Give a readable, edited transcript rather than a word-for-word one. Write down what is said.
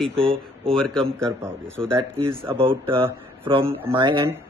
को ओवरकम कर पाओगे। So that is about from my end.